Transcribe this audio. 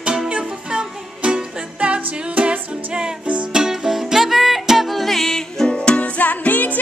You fulfill me. Without you, there's no chance. Never ever leave, 'cause I need you.